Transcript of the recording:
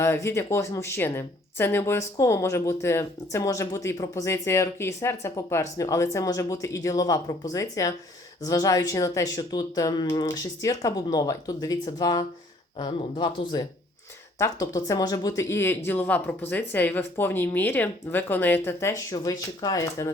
Від якогось мужчини. Це не обов'язково може бути, це може бути і пропозиція руки і серця по персню, але це може бути і ділова пропозиція, зважаючи на те, що тут шестірка бубнова, і тут, дивіться, ну, два тузи. Так, тобто це може бути і ділова пропозиція, і ви в повній мірі виконаєте те, що ви чекаєте на.